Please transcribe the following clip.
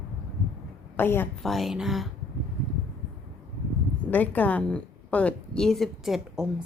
ประหยัดไฟนะคะ ด้วยการเปิด 27 อง